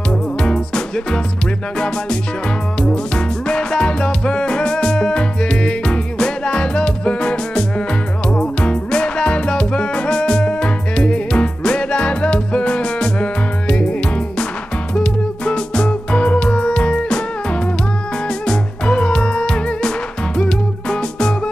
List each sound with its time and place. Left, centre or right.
0.4 s music: centre
2.8 s music: centre
15.0 s music: centre